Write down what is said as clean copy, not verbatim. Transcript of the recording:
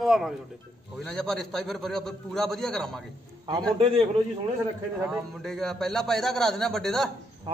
لواواں گے تہاڈے تے۔ کوئی نہ جی، آپاں رشتہ وی فیر پورا ودھیا کراواں گے۔ ہاں، منڈے دیکھ لو جی، سوہنے سنکھے نیں ساڈے۔ ہاں، منڈے دا پہلاں آپاں ایہدا کرا دینا وڈے دا۔